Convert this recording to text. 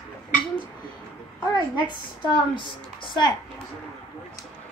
Reasons. Alright, next set.